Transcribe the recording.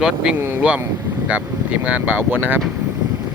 รถวิ่งร่วมกับทีมงานบ่าวบนนะครับ